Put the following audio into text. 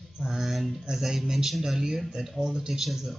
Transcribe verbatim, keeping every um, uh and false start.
And as I mentioned earlier that all the textures are